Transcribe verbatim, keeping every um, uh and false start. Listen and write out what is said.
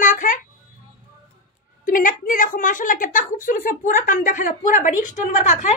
है। तुम्हें नकनी देखो माशाल्लाह कितना खूबसूरत से पूरा काम देखा, पूरा बारीक स्टोन वर्क है।